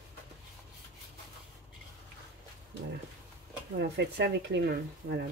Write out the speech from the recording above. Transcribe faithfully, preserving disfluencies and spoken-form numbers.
Voilà. Voilà, faites ça avec les mains. Voilà.